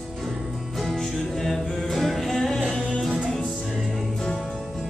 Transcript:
Should ever have to say.